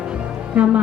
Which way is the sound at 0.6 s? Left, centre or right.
Right.